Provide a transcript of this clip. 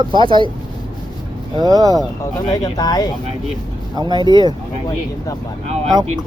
ฟ้าใส เออ เขาทางไหนก็ตาย เอาไงดี เอาไงดี เอาไงดี กินตับบัด เอา เอา กิน